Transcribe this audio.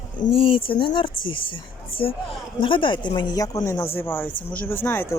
Ні, це не нарциси. Це, нагадайте мені, як вони називаються. Може, ви знаєте.